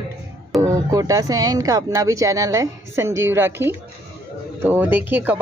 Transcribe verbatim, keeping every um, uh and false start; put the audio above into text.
तो कोटा से हैं, इनका अपना भी चैनल है संजीव राखी। तो देखिए कब।